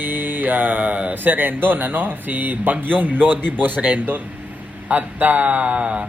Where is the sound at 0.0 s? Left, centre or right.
Right.